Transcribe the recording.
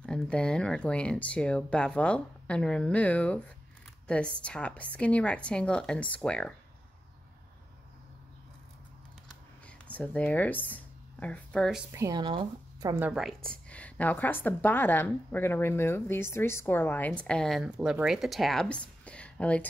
And then we're going to bevel and remove this top skinny rectangle and square. So there's our first panel from the right. Now across the bottom, we're going to remove these three score lines and liberate the tabs. I like to